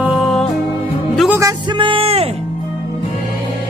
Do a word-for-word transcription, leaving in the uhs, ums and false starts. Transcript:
누구 가슴을?